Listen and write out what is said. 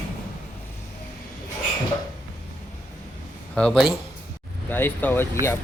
હા ભાઈ ગાઈસ, તો હવે જઈએ.